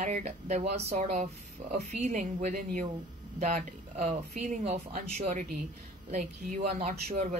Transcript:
There was sort of a feeling within you, that feeling of unsurety, like you are not sure